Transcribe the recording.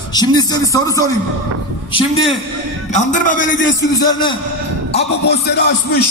Şimdi size bir soru sorayım. Şimdi Bandırma Belediyesi'nin üzerine APO posteri açmış.